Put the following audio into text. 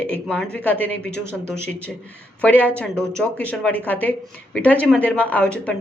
એક માંડવી ખાતે અને બીજું સંતોષી છે ફળિયા ઝંડો ચોક કિશનવાડી ખાતે વિઠ્ઠલજી મંદિરમાં આયોજિત.